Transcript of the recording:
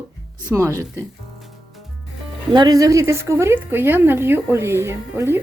смажити. На розігріту сковорідку я налью олії.